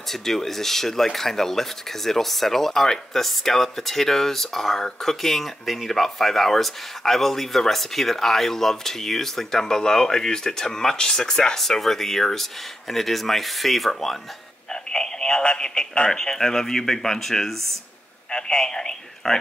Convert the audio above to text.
To do is it should like kind of lift because it'll settle. All right, the scalloped potatoes are cooking. They need about 5 hours. I will leave the recipe that I love to use linked down below. I've used it to much success over the years, and it is my favorite one. Okay, honey, I love you big bunches. All right, I love you big bunches. Okay, honey. All right.